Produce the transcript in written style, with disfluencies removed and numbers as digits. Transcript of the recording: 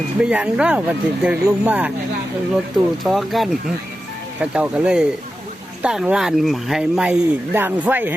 ไม่ยังเนาะ บัดนี้เดินลงมา รถตู้สองคัน เขาเจ้าก็เลยตั้งร้านให้ใหม่อีก ดังไฟ